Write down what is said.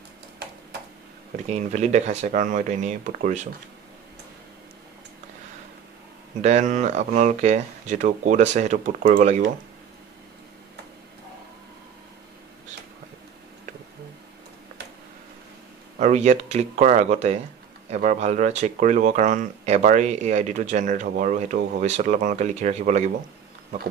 গতিকে ইনভেলিড দেখাইছে কাৰণ মই এইটো এনেই পুট কৰিছোঁ। Then আপোনালোকে যিটো কোড আছে সেইটো পুট কৰিব লাগিব। আৰু ইয়াত ক্লিক কৰাৰ আগতে এবাৰ ভালদৰে চেক কৰি ল'ব, কাৰণ এবাৰেই এই আইডিটো জেনেৰেট হ'ব আৰু সেইটো ভৱিষ্যতলৈ আপোনালোকে লিখি ৰাখিব লাগিব বা।